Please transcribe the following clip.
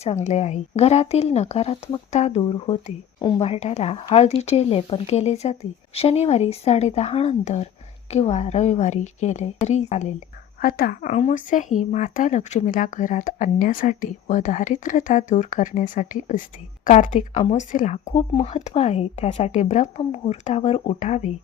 चांगले आहे. घरातील नकारात्मकता दूर होते. उंबरठ्याला हळदीचे लेपन केले जाते. शनिवारी 10:30 नंतर किंवा रविवारी केले तरी चालेल. आता अमावस्या ही माता लक्ष्मीला घरात आणण्यासाठी व दारिद्रता दूर करण्यासाठी असते. कार्तिक अमावस्येला खूप महत्त्व आहे. त्यासाठी ब्रह्ममुहूर्तावर उठावे.